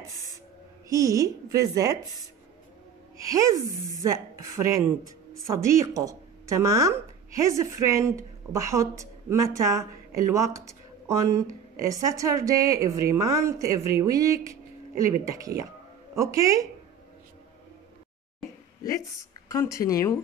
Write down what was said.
He visits his friend، صديقه، تمام؟ His friend، وبحط متى الوقت، on Saturday, every month, every week، اللي بدك إياه. Okay, let's continue.